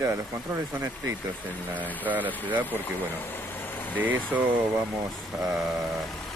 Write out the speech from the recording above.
Los controles son estrictos en la entrada a la ciudad porque, bueno, de eso vamos a